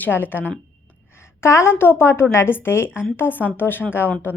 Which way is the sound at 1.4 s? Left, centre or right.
Left.